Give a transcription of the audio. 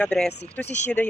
Адреси, хтось іще дає.